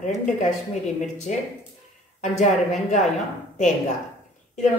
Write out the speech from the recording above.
2 காஷ்மீரி மிர்ச்சி, 5-6 வெங்காயம், தேங்காய். இதை.